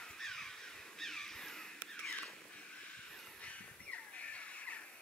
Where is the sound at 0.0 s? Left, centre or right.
Centre.